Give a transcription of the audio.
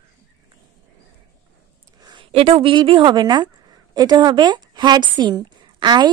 এটা will be হবে না, এটা হবে had seen. I.